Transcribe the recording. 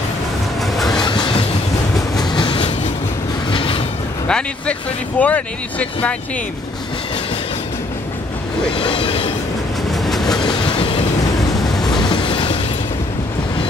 96.54 and 86.19. Wait.